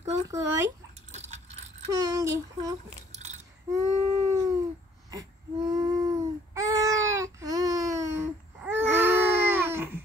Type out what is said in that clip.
Kukoy. Di.